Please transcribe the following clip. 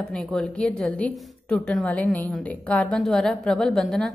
اپنے کول کی ہے، جلدی ٹٹن والے نہیں ہوندے۔ کاربن دوارا پربل بندھناں۔